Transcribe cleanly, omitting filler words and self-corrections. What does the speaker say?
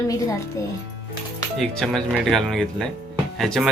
मीठ घालते. एक चमच मीठ घालून घेतलंय ह्याच्यामध्ये.